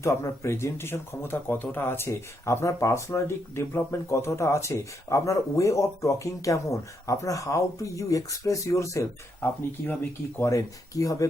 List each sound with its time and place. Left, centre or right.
0.0 s speech: left
9.4 s speech: left
10.5 s speech: left